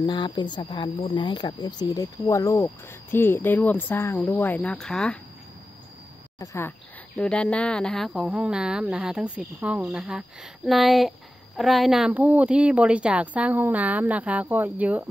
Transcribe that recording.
นะเป็นสะพานบุญให้กับ FC ได้ทั่วโลกที่ได้ร่วมสร้างด้วยนะคะ ค่ะดูด้านหน้านะคะของห้องน้ำนะคะทั้ง10ห้องนะคะใน รายนามผู้ที่บริจาคสร้างห้องน้ำนะคะก็เยอะ